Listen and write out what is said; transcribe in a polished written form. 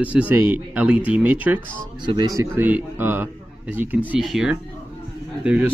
This is a LED matrix. So basically, as you can see here, they're just